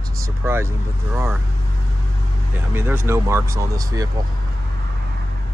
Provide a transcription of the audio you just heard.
It's surprising, but there are. Yeah, I mean, there's no marks on this vehicle.